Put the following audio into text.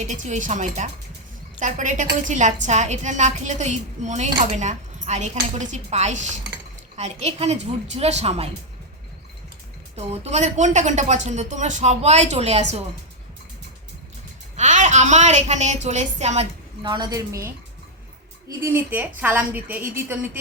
কেটেছি ওই সময়টা। তারপরে এটা করেছি লাচ্ছা, এটা না খেলে তো ঈদ মনেই হবে না। আর এখানে করেছি পায়েস, আর এখানে ঝুরঝুরা সামাই। তো তোমাদের কোনটা কোনটা পছন্দ তোমরা সবাই চলে আসো। আর আমার এখানে চলে এসছে আমার ননদের মেয়ে ঈদি নিতে, সালাম দিতে, ঈদি তো নিতে।